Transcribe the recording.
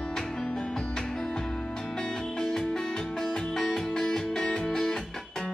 (no speech)